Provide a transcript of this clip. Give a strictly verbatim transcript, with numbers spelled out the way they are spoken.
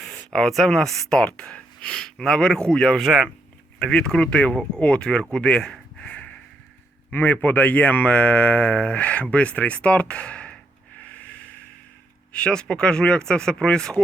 А оце в нас старт. Наверху я вже відкрутив отвір, куди ми подаємо е, быстрый старт. Зараз покажу, як це все відбувається.